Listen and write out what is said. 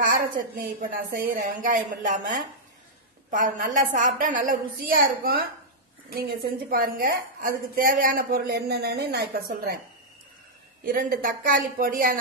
கார சட்னி இப்போ நான் செய்கிறேன், வெங்காயம் இல்லாமல். நல்லா சாப்பிட்டா நல்லா ருசியாக இருக்கும். நீங்கள் செஞ்சு பாருங்கள். அதுக்கு தேவையான பொருள் என்னென்னு நான் இப்போ சொல்கிறேன். 2 தக்காளி பொடியாக.